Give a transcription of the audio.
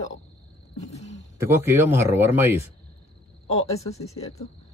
¿Te acuerdas que íbamos a robar maíz? Oh, eso sí es cierto.